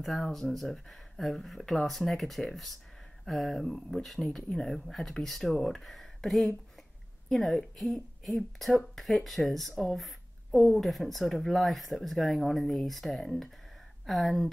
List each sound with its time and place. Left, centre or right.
0.0 s speech: centre